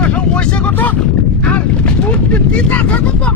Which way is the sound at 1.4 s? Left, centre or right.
Left.